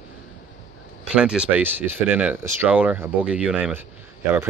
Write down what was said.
Plenty of space. You fit in a stroller, a buggy, you name it. You have a